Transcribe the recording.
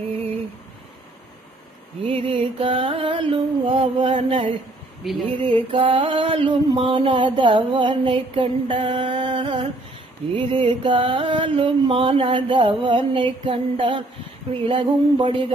இரு காலும் அவனை இரு காலும் மனதவனை கண்டால், இரு காலும் மனதவனை கண்டால் விலகும்படி.